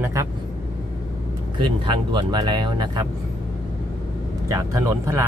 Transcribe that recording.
นะครับ ขึ้นทางด่วนมาแล้วนะครับ จากถนนพระราม